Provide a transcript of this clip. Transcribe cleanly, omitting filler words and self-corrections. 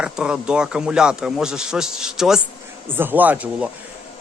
До акумулятора. Може, щось загладжувало.